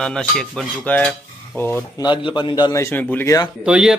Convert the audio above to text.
Banana shake बन चुका है और नारियल पानी डालना इसमें भूल गया। तो ये।